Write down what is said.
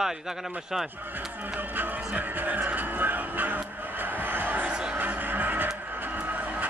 He's not gonna have much time.